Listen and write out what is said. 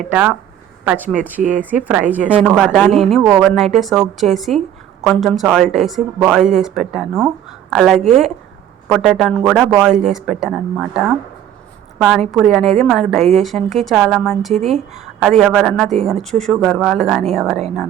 టమాటా, పచ్చిమిర్చి వేసి ఫ్రై చేసి నేను బఠానీని ఓవర్ నైటే సోక్ చేసి కొంచెం సాల్ట్ వేసి బాయిల్ చేసి పెట్టాను. అలాగే పొటాటోని కూడా బాయిల్ చేసి పెట్టాను అనమాట. పానీపూరి అనేది మనకు డైజెషన్కి చాలా మంచిది. అది ఎవరన్నా తినచ్చు, షుగర్ వాళ్ళు కానీ ఎవరైనా.